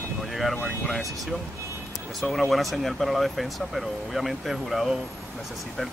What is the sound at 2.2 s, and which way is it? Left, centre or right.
Speech, centre.